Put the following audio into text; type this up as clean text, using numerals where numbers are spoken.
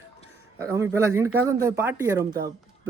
અમે પેલા ઝીણકા હતા ને તો પાટીએ રમતા.